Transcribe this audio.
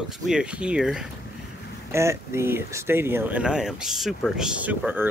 Folks, we are here at the stadium, and I am super, super early.